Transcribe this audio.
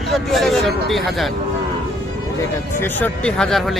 66,000, যেটা 66,000 হলে।